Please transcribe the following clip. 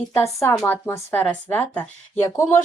І та сама атмосфера свята, яку можна.